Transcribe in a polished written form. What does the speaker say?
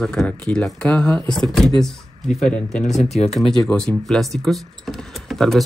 Sacar aquí la caja. Este kit es diferente en el sentido que me llegó sin plásticos. Tal vez.